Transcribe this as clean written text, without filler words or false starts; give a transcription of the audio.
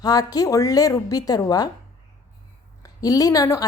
ಹಾಕಿ ಒಳ್ಳೆ ರುಬ್ಬಿ ತರುವ. ಇಲ್ಲಿ ನಾನು.